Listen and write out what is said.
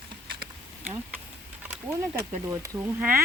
เอ้า อุ้ยมันก็กระโดดสูงหา